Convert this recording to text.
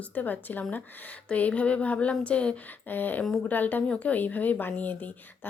বুঝতে পারছিলাম না। তো এইভাবে ভাবলাম যে মুগ ডালটা আমি ওকে এইভাবেই বানিয়ে দিই।